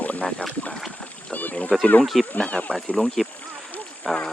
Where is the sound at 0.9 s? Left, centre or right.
Left.